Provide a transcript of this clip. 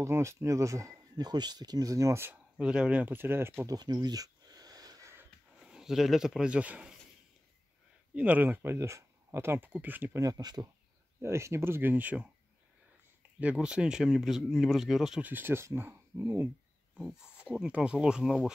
Плодоносит, мне даже не хочется такими заниматься. Зря время потеряешь, плодов не увидишь. Зря лето пройдет. И на рынок пойдешь. А там купишь непонятно что. Я их не брызгаю ничем. И огурцы ничем не брызгаю, растут естественно. Ну, в корне там заложен навоз.